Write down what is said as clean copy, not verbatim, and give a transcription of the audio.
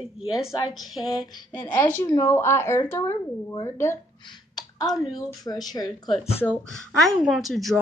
Yes, I can. And as you know, I earned the reward, a new fresh haircut. So I am going to draw.